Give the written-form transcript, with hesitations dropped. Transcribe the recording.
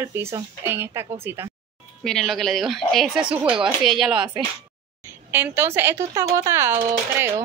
El piso en esta cosita. Miren lo que le digo. Ese es su juego, así ella lo hace. Entonces, esto está agotado, creo.